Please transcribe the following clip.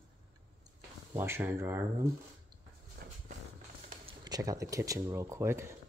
Washer and dryer room. Check out the kitchen real quick.